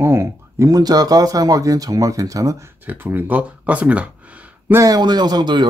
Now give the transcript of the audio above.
입문자가 사용하기엔 정말 괜찮은 제품인 것 같습니다. 네, 오늘 영상도.